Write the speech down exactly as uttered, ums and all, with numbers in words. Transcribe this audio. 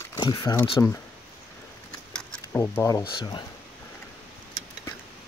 He found some old bottles, so.